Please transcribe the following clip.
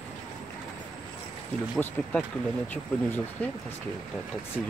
Et le beau spectacle que la nature peut nous offrir, parce que t'as de ces